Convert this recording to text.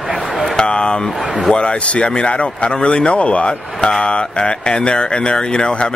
What I see, I mean, I don't really know a lot, and they're you know, having.